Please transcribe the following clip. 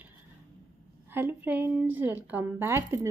Hello friends, welcome back.